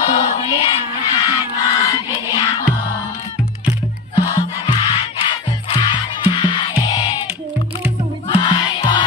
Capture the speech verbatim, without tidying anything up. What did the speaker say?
ตัวนะลูกนะอัชรามาสุเกนะคะ ครูครูสุวิชา